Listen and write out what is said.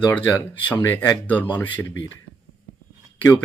দরজার সামনে একদল মানুষের ভিড়। কেউ।